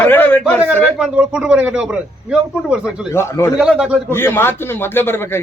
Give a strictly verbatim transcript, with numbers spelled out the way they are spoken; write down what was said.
Wait ಮಾಡ್ತಾರೆ. Wait ಮಾಡಿ ಕುಂಡ್ರು ಬರಂಗ ನೀವು ಒಬ್ರು ನೀವು ಒಬ್ರು ಕುಂಡ್ರು ಬರ್ರಿ ಆಕ್ಚುಲಿ. ನೋಡಿ. ನಿಮಗೆಲ್ಲ ದಾಖಲಾತಿ ಕೊಡ್ತೀನಿ. ಈ ಮಾತು ನೀವು ಮೊದ್ಲೇ ಬರ್ಬೇಕಾಗಿತ್ತು.